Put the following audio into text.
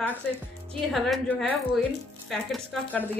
से चीरहरण जो है वो इन पैकेट्स का कर दिया।